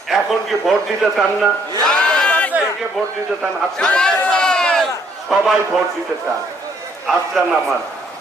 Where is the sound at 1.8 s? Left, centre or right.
Centre.